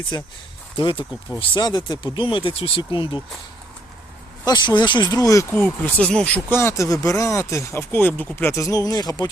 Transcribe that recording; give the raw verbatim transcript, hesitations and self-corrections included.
То ви тако посядете, подумайте цю секунду. А що, я щось друге куплю, це знов шукати, вибирати, а в кого я буду купляти? Знов в них, а потім.